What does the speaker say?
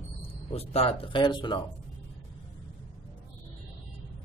उस्ताद, खैर सुनाओ।